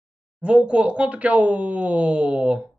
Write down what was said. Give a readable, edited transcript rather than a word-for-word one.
Quanto que é o...